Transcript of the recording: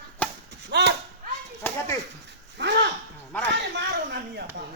মার। মারো। মারো। আরে মারো না মিয়া।